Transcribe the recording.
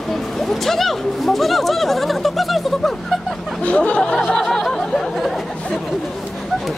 찾아! 찾아! 찾아! 찾아! 똑바로 서 있어, 똑바로!